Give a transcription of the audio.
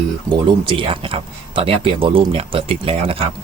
volume เสียนะครับ ตอนนี้เปลี่ยน volume เนี่ยเปิดติดแล้วนะครับ